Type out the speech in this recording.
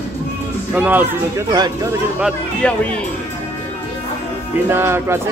Canal Sul aqui do Recanto, aqui do Bar Piauí. E na